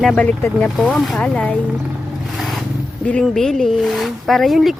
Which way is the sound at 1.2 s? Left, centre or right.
Centre.